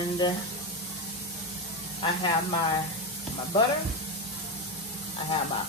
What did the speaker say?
And I have my butter. I have my